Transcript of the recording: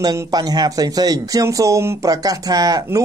និងបញ្ហាផ្សេងៗ។ ខ្ញុំសូមប្រកាសថានោះ